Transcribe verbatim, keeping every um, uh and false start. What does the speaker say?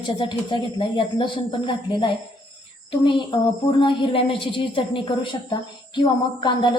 मिरच्याचा ठेचा घेतला आहे, यात लसूण पण घातलेला आहे. तुम्ही पूर्ण हिरव्या मिरचीची चटणी करू शकता किंवा मग कांदा.